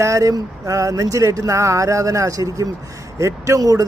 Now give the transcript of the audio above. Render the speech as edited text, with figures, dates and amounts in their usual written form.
എല്ലാവരെയും നെഞ്ചിലേറ്റുന്ന ആ ആരാധന ശരിക്കും ഏറ്റവും കൂടുതൽ.